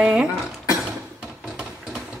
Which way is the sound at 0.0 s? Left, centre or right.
Centre.